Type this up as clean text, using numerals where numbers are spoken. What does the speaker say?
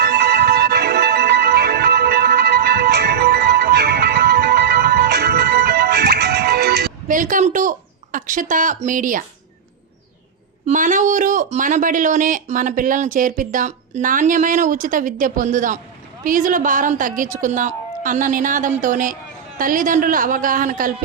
Welcome to Akshata media. మన ఊరు మన బడిలోనే మన పిల్లల్ని చేర్పిద్దాం, నాణ్యమైన ఉచిత విద్య పొందుదాం, ఫీజుల భారం తగ్గించుకుందాం అన్న నినాదంతోనే తల్లిదండ్రుల అవగాహన కల్పి.